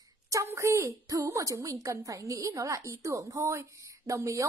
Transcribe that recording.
Trong khi thứ mà chúng mình cần phải nghĩ nó là ý tưởng thôi. Đồng ý không?